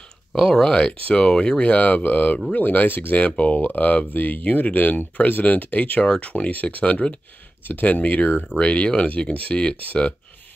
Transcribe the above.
All right, so here we have a really nice example of the Uniden President HR2600. It's a 10-meter radio, and as you can see, it's